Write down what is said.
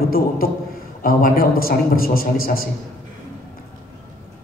Butuh untuk wadah untuk saling bersosialisasi.